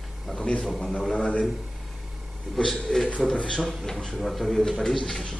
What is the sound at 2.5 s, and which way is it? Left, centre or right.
A man's voice, centre.